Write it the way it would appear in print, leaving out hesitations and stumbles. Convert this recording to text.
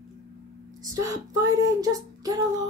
Stop fighting, just get along.